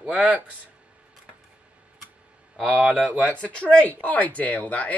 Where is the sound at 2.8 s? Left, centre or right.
Centre.